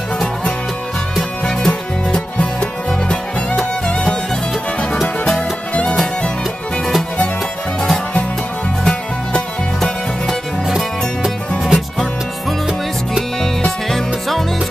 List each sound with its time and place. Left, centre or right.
1.7 s music: left
8.8 s music: centre
11.6 s music: centre
13.7 s music: centre